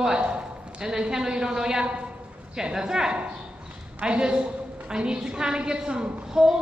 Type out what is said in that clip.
What? And then Kendall, you don't know yet? Okay, that's all right. I need to kind of get some whole